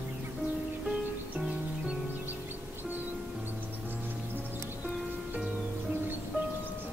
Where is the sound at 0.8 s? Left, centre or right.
Centre.